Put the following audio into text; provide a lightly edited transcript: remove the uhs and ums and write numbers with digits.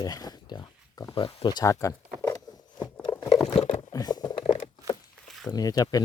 เดี๋ยวก็เปิดตัวชาร์จก่อน ตัวนี้จะเป็น